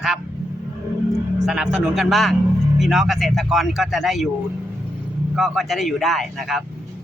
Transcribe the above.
ครับ สนับสนุนกันบ้าง พี่น้องเกษตรกรก็จะได้อยู่ ก็จะได้อยู่ได้นะครับ